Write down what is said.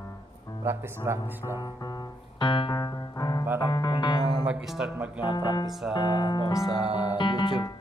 Practice, practice lang. Parang kung mag-start mag-practice sa YouTube.